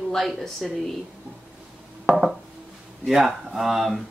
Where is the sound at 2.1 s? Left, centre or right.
Centre.